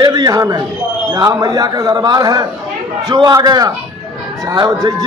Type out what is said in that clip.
यहाँ नहीं, यहाँ मैया का दरबार है, जो आ गया चाहे वो।